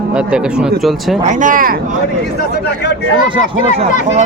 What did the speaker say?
আর দেখাশোনা চলছে। 1600।